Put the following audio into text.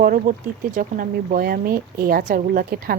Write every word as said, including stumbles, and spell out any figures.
পরবর্তীতে যখন আমি বয়ামে এই আচারগুলোকে ঠান্ডা